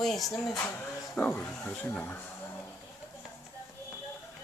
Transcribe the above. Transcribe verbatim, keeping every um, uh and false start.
Es, no me No, así nada más.